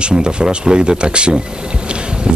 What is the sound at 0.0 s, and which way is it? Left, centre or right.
Speech, right.